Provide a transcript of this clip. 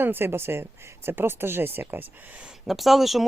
На цей басейн. Це просто жесть якась. Написали, що.